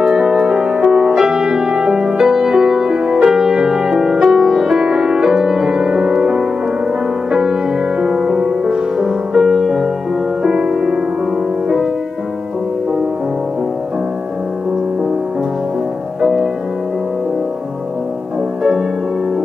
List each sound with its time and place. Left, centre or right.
0.0 s music: centre
16.2 s music: centre
18.6 s music: centre